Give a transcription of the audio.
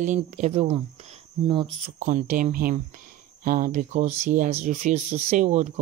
Telling everyone not to condemn him because he has refused to say what God.